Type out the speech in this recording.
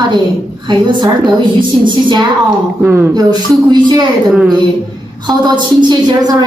的，还有事儿，到疫情期间啊，要守规矩，对不对？好多亲戚今儿这儿。